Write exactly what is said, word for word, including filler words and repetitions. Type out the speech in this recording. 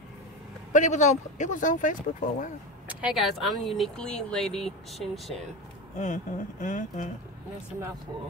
But it was on it was on Facebook for a while. Hey guys, I'm Uniquely Lady Shin Shin. Mm-hmm. Mm-hmm. That's a mouthful.